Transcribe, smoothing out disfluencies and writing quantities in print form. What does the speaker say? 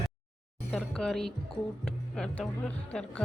ತರಕಾರಿ ಕೂಟ್ ಅಥವಾ ತರಕಾರಿ.